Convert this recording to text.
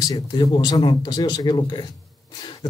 että joku on sanonut, että se jossakin lukee. Ja